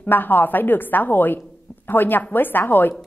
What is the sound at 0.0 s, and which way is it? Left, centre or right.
A woman's voice, left.